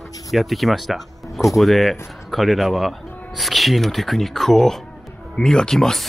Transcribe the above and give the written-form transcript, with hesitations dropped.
やってきました。ここで彼らはスキーのテクニックを磨きます。